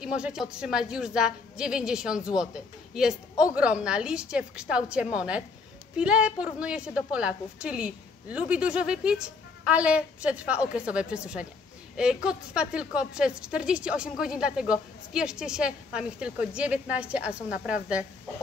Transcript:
I możecie otrzymać już za 90 zł. Jest ogromna, liście w kształcie monet. Pilea porównuje się do Polaków, czyli lubi dużo wypić, ale przetrwa okresowe przesuszenie. Kod trwa tylko przez 48 godzin, dlatego spieszcie się, mam ich tylko 19, a są naprawdę